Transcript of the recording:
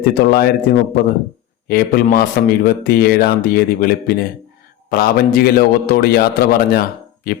1930 April മാസം 27-ാം തീയതി വെളുപ്പിന് പ്രാപഞ്ചിക ലോകത്തോട് യാത്ര പറഞ്ഞ.